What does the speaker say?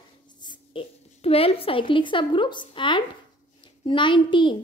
12 cyclic subgroups and 19.